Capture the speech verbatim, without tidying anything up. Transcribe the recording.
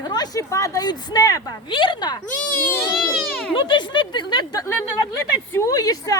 Гроші падають з неба, вірно? Ні. Ну ти ж лед- лед- лед- ледацюєшся.